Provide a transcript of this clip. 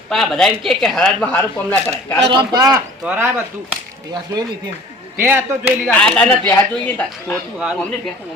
પણ આ બધા એમ કે હરાજમાં સારું કામ ના કરાય. એ રામભા, તોરાય બધું. ભેંસ જોઈ લીધી ને? બે તો જોઈ લીધા. આ તાના ભેંસ જોઈએ તાર. ચોથું હારું. અમને ભેંસ.